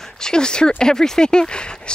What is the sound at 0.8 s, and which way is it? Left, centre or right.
A woman's voice, centre.